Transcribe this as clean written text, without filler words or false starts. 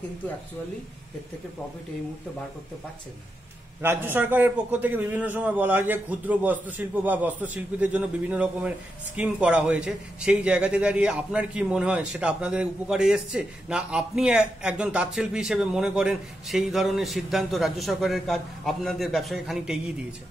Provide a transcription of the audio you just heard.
কিন্তু অ্যাকচুয়ালি এর থেকে প্রফিট এই মুহূর্তে বার করতে পারছে না। রাজ্য সরকারের পক্ষ থেকে বিভিন্ন সময় বলা হয় যে ক্ষুদ্র বস্ত্রশিল্প বা বস্ত্রশিল্পীদের জন্য বিভিন্ন রকমের স্কিম করা হয়েছে, সেই জায়গাতে দাঁড়িয়ে আপনার কি মনে হয় সেটা আপনাদের উপকারে এসছে, না আপনি একজন তাঁতশিল্পী হিসেবে মনে করেন সেই ধরনের সিদ্ধান্ত রাজ্য সরকারের কাজ আপনাদের ব্যবসাকে খানিকটা এগিয়ে দিয়েছে?